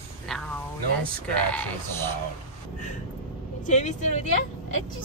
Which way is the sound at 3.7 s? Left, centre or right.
Centre.